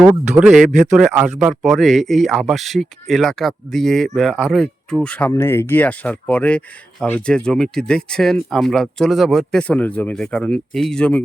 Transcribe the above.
Road ধরে ভেতরে আসবার পরে এই আবাসিক এলাকা দিয়ে আরও একটু সামনে এগিয়ে আসার পরে যে জমিটি দেখছেন, আমরা চলে যাব এর পেছনের জমিতে, কারণ এই জমি।